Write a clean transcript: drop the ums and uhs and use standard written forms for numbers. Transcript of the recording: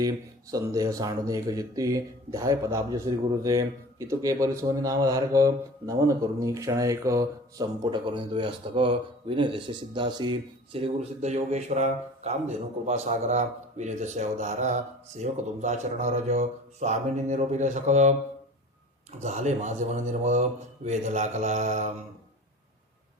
संदेह सांडून एक चित्ती ध्याय पदाब्ज श्री गुरुचे. इतुके परिसोनी नामधारक नमन करुनी क्षण एक संपुट करुनी द्वे हस्तक विनय सिद्धासी. श्री गुरु सिद्ध योगेश्वरा कामधेनु कृपा सागरा विनय अवधारा सेवक तुमचा चरणरज. स्वामींनी निरोपिले सकल झाले माझे मन निर्मळ वेद लागला.